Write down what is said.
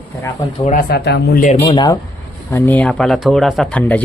तर आपण थोडासा आता मुल्हेर नाव आणि आपल्याला थोडासा थंड.